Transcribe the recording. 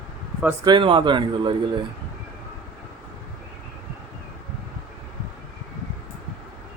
First cry മാത്രമേ കാണിക്കത്തുള്ളായിരിക്കും അല്ലേ?